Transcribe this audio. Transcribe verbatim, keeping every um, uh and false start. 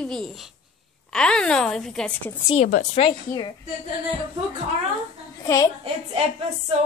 V. I don't know if you guys can see it, but it's right here. Okay. It's episode.